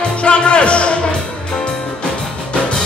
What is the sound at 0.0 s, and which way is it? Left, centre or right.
Music, left.